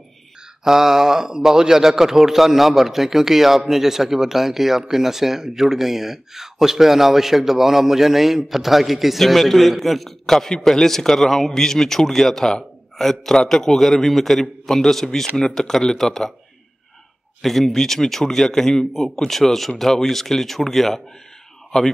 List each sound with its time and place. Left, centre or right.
0.7 s a man's voice: centre
17.4 s a man's voice: centre